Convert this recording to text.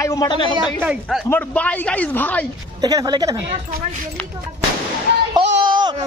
আমার ভাই গাইস, ভাই এখানে ফেলে, এখানে ফেলে। ও।